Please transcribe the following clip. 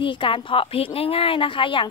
ธีการเพาะพริกง่าย ๆนะคะ อย่าง